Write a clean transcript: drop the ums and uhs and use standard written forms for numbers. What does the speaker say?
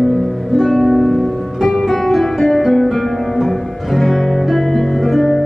(no speech)